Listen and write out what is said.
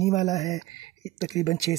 वाला है, तकरीबन 6।